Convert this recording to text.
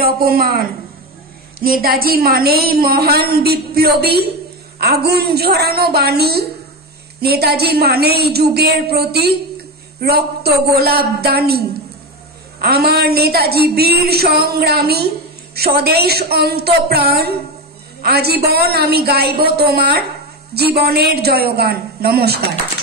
অপমান। নেতাজি মানেই মহান বিপ্লবী, আগুন ঝরানো বাণী। নেতাজি মানেই যুগের প্রতীক, রক্ত গোলাপ দানি। আমার নেতাজি বীর সংগ্রামী, স্বদেশ অন্তপ্রাণ। আজীবন আমি গাইব তোমার জীবনের জয়গান। নমস্কার।